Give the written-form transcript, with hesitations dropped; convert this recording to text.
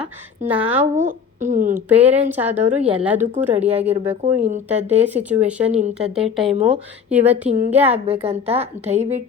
ನಾವು ಪೇರೆಂಟ್ಸ್ ಆದವರು ಎಲ್ಲದಕ್ಕೂ ರೆಡಿಯಾಗಿರಬೇಕು. ಇಂಥದ್ದೇ ಸಿಚುವೇಶನ್, ಇಂಥದ್ದೇ ಟೈಮು, ಇವತ್ತು ಹೀಗೆ ಆಗಬೇಕಂತ ದಯವಿಟ್ಟು.